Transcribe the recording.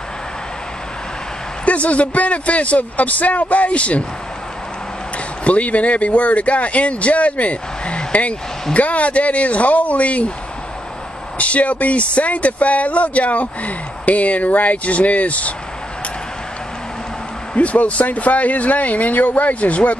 This is the benefits of salvation. Believing every word of God in judgment. And God that is holy shall be sanctified. Look, y'all, in righteousness. You're supposed to sanctify his name in your righteousness. What?